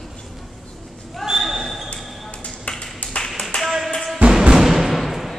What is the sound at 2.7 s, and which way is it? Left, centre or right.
Ping, left.